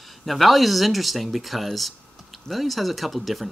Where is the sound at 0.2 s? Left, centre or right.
Centre.